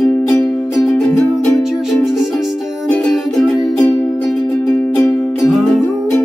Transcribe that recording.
You're the magician's assistant in a dream. Oh.